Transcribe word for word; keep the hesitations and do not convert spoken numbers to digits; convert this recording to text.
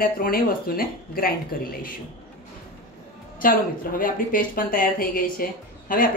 આ ત્રણેય વસ્તુને ગ્રાઇન્ડ કરી લઈશું. ચાલો મિત્રો, હવે આપણી પેસ્ટ પણ તૈયાર થઈ ગઈ છે. હવે આપણે